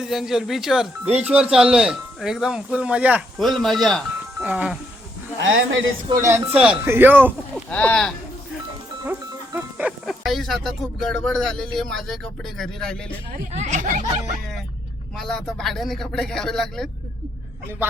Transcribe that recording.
बीचवर. बीचवर चाललोय. एकदम फुल मजा. फुल मजा. I am a disco dancer. यो. हा. काहीच आता खूप गडबड झालेली आहे. माझे कपडे घरी राहिलेले आहेत आणि मला आता भाड्याने कपडे घ्यावे लागलेत आणि.